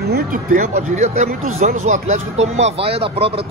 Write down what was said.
Muito tempo, eu diria até muitos anos, o Atlético toma uma vaia da própria